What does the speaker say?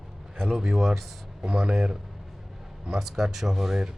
Hello viewers, ওমানের Muscat শহরের।